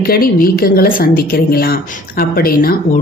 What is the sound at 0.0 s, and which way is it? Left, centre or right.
Speech, left.